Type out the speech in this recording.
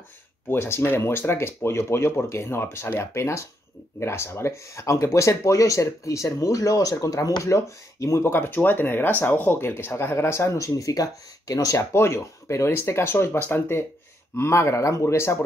Pues así me demuestra que es pollo pollo porque no sale apenas grasa, ¿vale? Aunque puede ser pollo y ser muslo o ser contramuslo y muy poca pechuga de tener grasa. Ojo, que el que salga grasa no significa que no sea pollo, pero en este caso es bastante magra la hamburguesa.